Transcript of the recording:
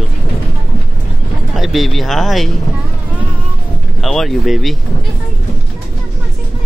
Hi, baby. Hi. How are you, baby?